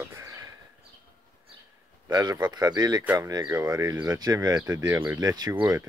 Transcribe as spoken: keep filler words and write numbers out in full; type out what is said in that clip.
Даже подходили ко мне, говорили, зачем я это делаю, для чего это.